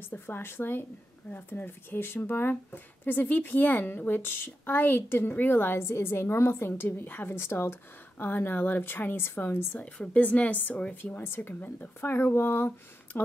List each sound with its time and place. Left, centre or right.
0.1 s speech: left
9.8 s a woman's voice: left